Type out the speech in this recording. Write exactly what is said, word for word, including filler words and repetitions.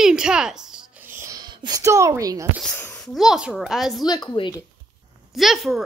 Test starring water as liquid, Zephyr.